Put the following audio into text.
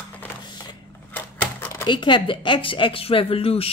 Ik heb de XX Revolution.